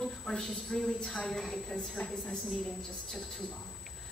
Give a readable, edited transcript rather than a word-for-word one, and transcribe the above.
or if she's really tired because her business meeting just took too long.